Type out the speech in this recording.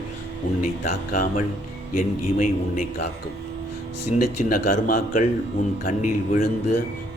உன்னை தாக்காமல் என் இமை உன்னை காக்கும். சின்ன சின்ன கர்மாக்கள் உன் கண்ணில் விழுந்து.